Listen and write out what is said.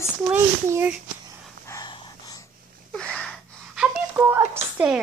Just lay here. Have you go upstairs?